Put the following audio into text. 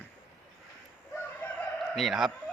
นี่นะครับ